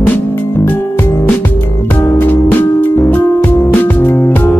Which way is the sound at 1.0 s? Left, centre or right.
Left.